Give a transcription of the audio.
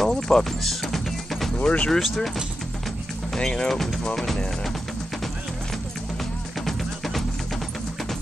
All the puppies. And where's Rooster? Hanging out with Mom and Nana.